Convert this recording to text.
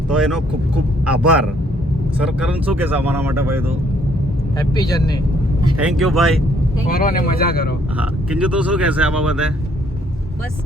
તો એનો ખૂબ ખૂબ આભાર. સર, કરણ શું કહેશે અમારા માટે ભાઈ તો? Happy journey. Thank you ભાઈ. ફરો ને મજા કરો. હા, કિંજુ, તો શું કહેશે આ બાબતે? બસ.